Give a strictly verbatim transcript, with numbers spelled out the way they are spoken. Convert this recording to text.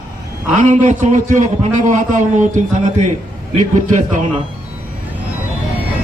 ఆనందోత్సవం వచ్చి ఒక పండగ వాతావరణం వచ్చిన సంగతి నీకు గుర్తు చేస్తా ఉన్నా.